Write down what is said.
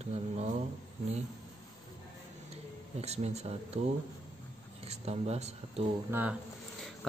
Dengan 0 ini x min 1 x tambah 1. Nah,